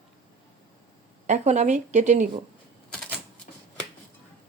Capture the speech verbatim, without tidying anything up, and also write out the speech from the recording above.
এখন আমি কেটে নিব।